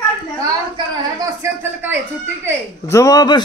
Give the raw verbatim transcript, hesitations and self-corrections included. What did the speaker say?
काम कर रहा है बस सिलसिल का छुट्टी के। जमा बस।